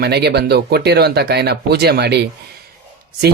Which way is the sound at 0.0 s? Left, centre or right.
Right.